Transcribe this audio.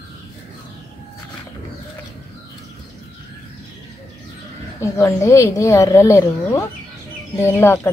ఇదిగోండి, ఇది ఎర్రల ఎరువు. దీనిలో అక్కడ.